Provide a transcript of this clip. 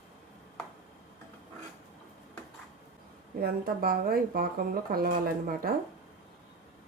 ఇదంతా బాగా ఈ పాకంలో కలవాలన్నమాట.